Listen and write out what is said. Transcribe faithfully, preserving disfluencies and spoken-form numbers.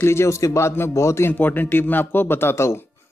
लीजिए, उसके बाद में बहुत ही इंपॉर्टेंट टिप मैं आपको बताता हूँ।